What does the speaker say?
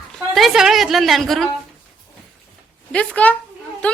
ते सगळं घेतलं ना ध्यान करून. डिस्को.